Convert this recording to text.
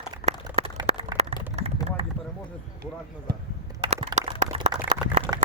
Команді переможець Гурак Назар.